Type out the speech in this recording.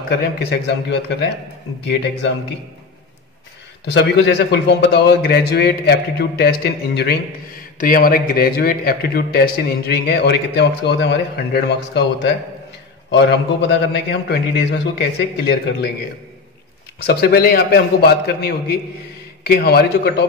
कर रहे हैं, हम किस एग्जाम की बात कर रहे हैं, गेट एग्जाम की। तो सभी को जैसे फुल फॉर्म पता होगा, graduate aptitude test in engineering. तो ये हमारा graduate aptitude test in engineering है और ये कितने मार्क्स का होता है, हमारे 100 मार्क्स का होता है। और हमको पता करना है कि हम 20 डेज में इसको कैसे क्लियर कर लेंगे। सबसे पहले यहाँ पे हमको बात करनी होगी कि हमारी जो कट ऑफ